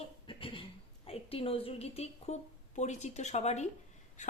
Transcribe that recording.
একটি নজরুল গীতি খুব পরিচিত সবারই।